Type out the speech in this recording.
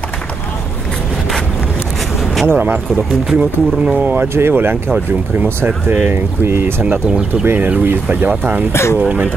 Allora Marco, dopo un primo turno agevole, anche oggi un primo set in cui si è andato molto bene, lui sbagliava tanto, mentre